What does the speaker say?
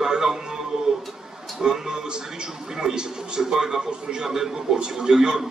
Care erau în serviciul primăriei. Se pare că a fost un jar de proporții. Ulterior,